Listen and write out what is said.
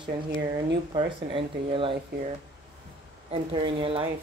Here, a new person enter your life here. Entering your life.